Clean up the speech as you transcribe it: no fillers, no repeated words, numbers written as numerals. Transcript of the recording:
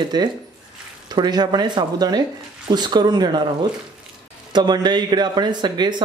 येते. थोडेसे आपण हे साबुदाणे कुस्करून घेणार आहोत. तर मंडळी, इकडे आपण हे सगळे.